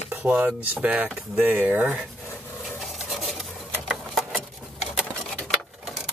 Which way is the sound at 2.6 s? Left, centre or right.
Centre.